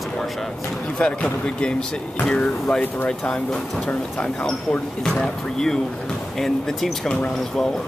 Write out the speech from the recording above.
Some more shots. You've had a couple good games here right at the right time, going into tournament time. How important is that for you? And the team's coming around as well.